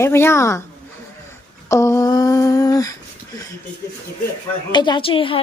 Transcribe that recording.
Bây giờ ồ, ê cha chị.